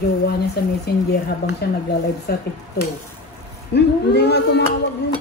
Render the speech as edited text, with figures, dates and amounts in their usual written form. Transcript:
Jowa niya sa Messenger habang siya nagla-live sa TikTok. Hindi nga tumawag yun.